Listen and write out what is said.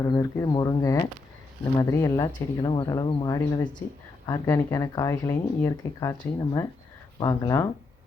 இருக்குது. இது முருங்கை. இந்த மாதிரி எல்லா செடிகளும் ஓரளவு மாடியில் வச்சு ஆர்கானிக்கான காய்களையும் இயற்கை காற்றையும் நம்ம வாங்கலாம்.